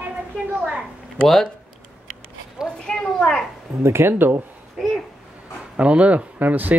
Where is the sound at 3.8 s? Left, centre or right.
Right.